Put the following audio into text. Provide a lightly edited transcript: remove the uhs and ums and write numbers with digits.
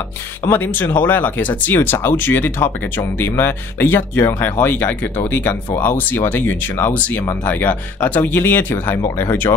咁啊點算好呢？嗱，其實只要抓住一啲 topic 嘅重點呢，你一樣係可以解決到啲近乎歐斯或者完全歐斯嘅問題嘅。嗱，就以呢一條題目嚟去做。